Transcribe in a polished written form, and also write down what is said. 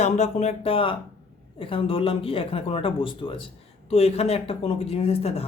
আমরা কোনো একটা এখানে ধরলাম কি, এখানে কোনো একটা বস্তু আছে, তো এখানে একটা কোনো জিনিস।